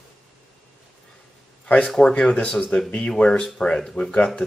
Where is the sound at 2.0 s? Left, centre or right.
Centre.